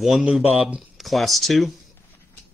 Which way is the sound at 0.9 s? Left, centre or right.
Centre.